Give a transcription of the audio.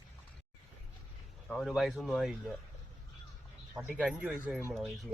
അവന് വയസ്സൊന്നും ആയില്ല. പട്ടിക്ക് 5 വയസ്സ് കഴിയുമ്പോഴാണ് വയസ്സ്.